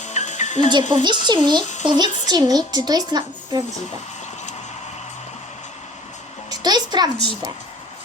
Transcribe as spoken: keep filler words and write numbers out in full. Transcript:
Ludzie, powiedzcie mi, powiedzcie mi, czy to jest na- prawdziwe. Czy to jest prawdziwe?